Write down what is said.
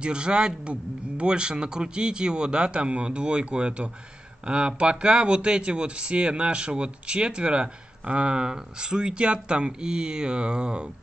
Держать, больше накрутить его, да, там двойку эту. Пока вот эти вот все наши вот четверо суетят там и